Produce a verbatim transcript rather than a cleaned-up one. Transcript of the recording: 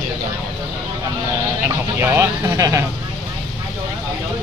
Anh, anh Hồng Gió.